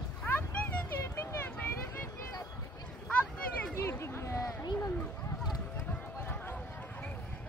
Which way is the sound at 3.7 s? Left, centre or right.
Left.